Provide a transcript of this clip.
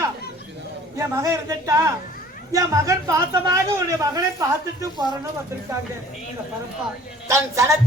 என் மகன் இருந்துட்டா, என் மகன் பாசமாக உன்னுடைய மகனை பார்த்துட்டு போறேன்னு வந்திருக்காங்க. இந்த பரப்பா. தன் சன.